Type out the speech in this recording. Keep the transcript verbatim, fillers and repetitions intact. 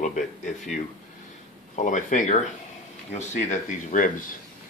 Little bit. If you follow my finger, you'll see that these ribs